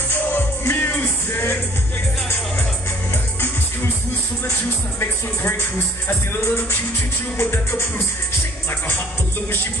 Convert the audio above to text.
Music. Screws loose from the juice, I make some Grey Goose. I see the little cute choo-choo with that caboose. Shaped like a hot balloon, she.